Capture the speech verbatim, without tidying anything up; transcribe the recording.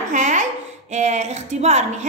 هاي آه اختبار نهائي.